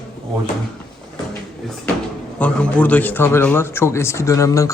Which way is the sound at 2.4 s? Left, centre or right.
Centre.